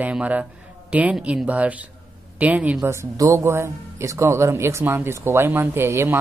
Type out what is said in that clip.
है हमारा tan inverse दो गो है, इसको अगर हम x मानते हैं, इसको y मानते हैं, ये।